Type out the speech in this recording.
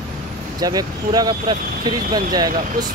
जब एक पूरा का पूरा फ्रिज बन जाएगा उस।